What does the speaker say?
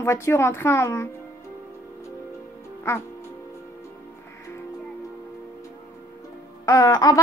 En voiture, en train, en